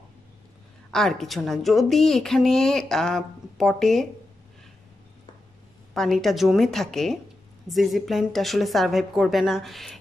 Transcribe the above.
আর কিছু না। যদি এখানে পটে পানিটা জমে থাকে, জিজি প্ল্যান্ট আসলে সার্ভাইভ করবে না।